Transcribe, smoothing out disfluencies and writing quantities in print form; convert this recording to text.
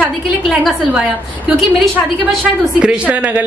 शादी के लिए एक लहंगा सिलवाया, क्योंकि मेरी शादी के बाद शायद उसी कृष्णा नगर।